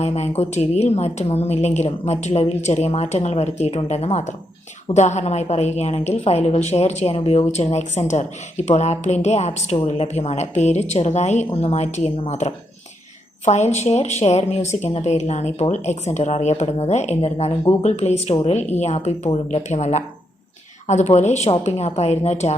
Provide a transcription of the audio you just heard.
Mango ടിവിയിൽ മാറ്റമൊന്നുമില്ലെങ്കിലും മറ്റുള്ളവയിൽ ചെറിയ മാറ്റങ്ങൾ വരുത്തിയിട്ടുണ്ടെന്ന് മാത്രം. ഉദാഹരണമായി പറയുകയാണെങ്കിൽ ഫയലുകൾ ഷെയർ ചെയ്യാൻ ഉപയോഗിച്ചിരുന്ന എക്സെൻഡർ ഇപ്പോൾ ആപ്പിളിന്റെ ആപ്പ് സ്റ്റോറിൽ ലഭ്യമാണ്. പേര് ചെറുതായി ഒന്ന് മാറ്റിയെന്ന് മാത്രം. File share, share music എന്ന പേരിലാണ് ഇപ്പോൾ എക്സെൻഡർ അറിയപ്പെടുന്നത്. എന്നിരുന്നാലും ഗൂഗിൾ പ്ലേ സ്റ്റോറിൽ ഈ ആപ്പ് ഇപ്പോഴും ലഭ്യമല്ല. അതുപോലെ ഷോപ്പിംഗ് ആപ്പായിരുന്ന.